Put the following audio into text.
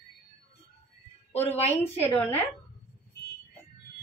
ஒரு wine shade ஒன்று.